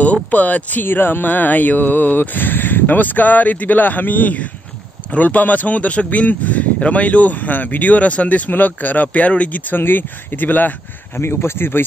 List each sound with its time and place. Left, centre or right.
0.0 s speech: left
11.1 s speech: left